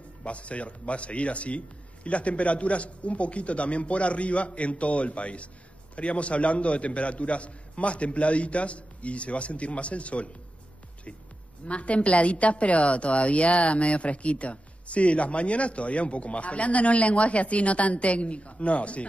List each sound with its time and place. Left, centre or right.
0.2 s a woman's voice: left
11.6 s a woman's voice: left